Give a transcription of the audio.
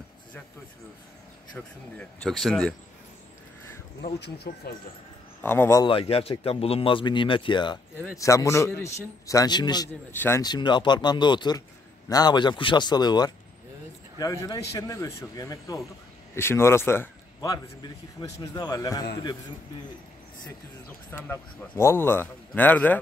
Sıcakta uçuruyoruz. Çöksün diye. Çöksün diye. Bunda uçumu çok fazla. Ama vallahi gerçekten bulunmaz bir nimet ya. Evet. Sen bunu için sen şimdi apartmanda otur. Ne yapacağım? Kuş hastalığı var. Evet. Ya önceden iş yerinde besliyoruz. Yemekte olduk. E şimdi orası Var bizim bir iki kümesimiz daha var. Levent biliyor. Bizim bir 809 tane daha kuş var. Vallahi. Nerede?